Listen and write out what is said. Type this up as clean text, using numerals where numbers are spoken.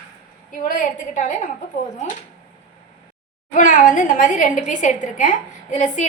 இவ்வளோ எடுத்துக்கிட்டாலே நமக்கு போதும். இப்போ நான் வந்து இந்த மாதிரி 2 பீஸ் எடுத்திருக்கேன். இதில்.